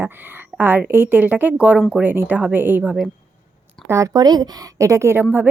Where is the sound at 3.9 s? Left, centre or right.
Right.